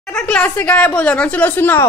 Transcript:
ना क्लास से गायब हो जाना। चलो सुनाओ।